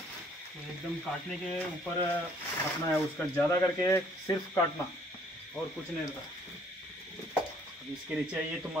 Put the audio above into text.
तो एकदम काटने के ऊपर अपना है उसका, ज़्यादा करके सिर्फ काटना और कुछ नहीं रहता। अब इसके नीचे ये तुम।